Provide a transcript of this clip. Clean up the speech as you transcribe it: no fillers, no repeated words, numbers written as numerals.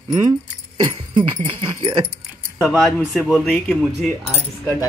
सबा आज मुझसे बोल रही है कि मुझे आज इसका।